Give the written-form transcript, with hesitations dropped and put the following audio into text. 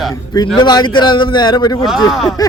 പിന്നെ വാങ്ങിത്തരാൻ നേരെ പോയി കുടിച്ചു.